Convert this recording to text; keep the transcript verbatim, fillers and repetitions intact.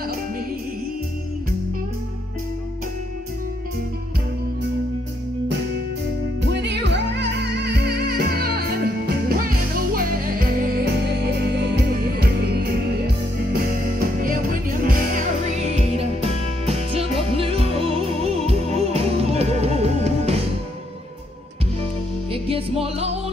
Love me. When he ran, ran away. Yeah, when you're married to the blues, it gets more lonely.